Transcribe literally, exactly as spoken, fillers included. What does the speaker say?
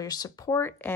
Your support.